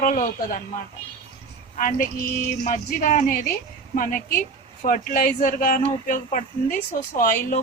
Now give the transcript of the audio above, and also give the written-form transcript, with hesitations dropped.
అవుతుంది అనమాట. అండ్ ఈ మజ్జిగ అనేది మనకి ఫర్టిలైజర్గాను ఉపయోగపడుతుంది. సో సాయిల్లో.